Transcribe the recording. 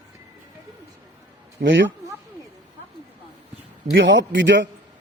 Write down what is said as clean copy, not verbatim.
Neyi? Hap mı yedin? Hap mı kullandın? Bir hap bir de.